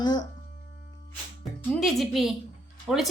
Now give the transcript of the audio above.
എന്തി ചിപ്പി ഒളിച്ച്.